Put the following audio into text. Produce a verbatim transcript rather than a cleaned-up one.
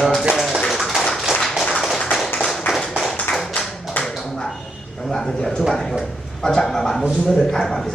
Ok. Cảm ơn bạn, cảm ơn bạn rất nhiều, chúc bạn thành công. Quan trọng là bạn muốn giúp đỡ người khác, bạn phải.